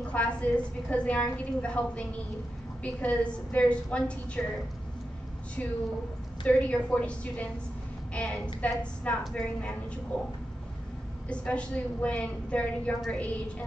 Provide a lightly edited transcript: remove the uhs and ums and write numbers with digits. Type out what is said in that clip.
Classes because they aren't getting the help they need, because there's one teacher to 30 or 40 students, and that's not very manageable, especially when they're at a younger age and